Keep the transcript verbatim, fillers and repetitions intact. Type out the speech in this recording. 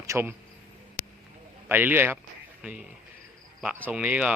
ชม ไปเรื่อยๆครับนี่ บะทรงนี้ก็